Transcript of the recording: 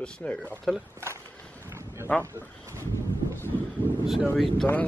Det snöat eller? Ja. Ska jag byta den?